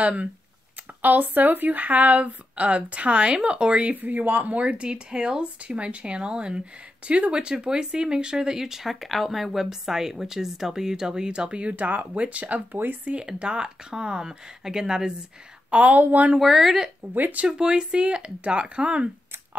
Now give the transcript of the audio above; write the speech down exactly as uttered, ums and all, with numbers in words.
Um, also, if you have uh, time or if you want more details to my channel and to the Witch of Boise, make sure that you check out my website, which is w w w dot witch of boise dot com. Again, that is all one word, witch of boise dot com.